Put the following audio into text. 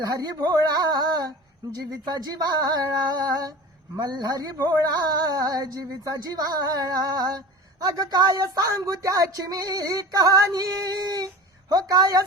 मल्हारी भोळा जीवीचा जिवाळा, मल्हारी भोळा जीवीचा जिवाळा. अग काय सांगू त्याची मी कहाणी, हो काय.